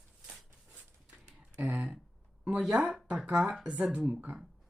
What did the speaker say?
Моя така задумка.